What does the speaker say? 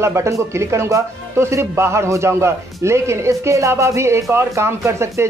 Button को click करूंगा तो सिर्फ बाहर हो जाऊंगा। लेकिन इसके अलावा भी एक और काम कर सकते हैं।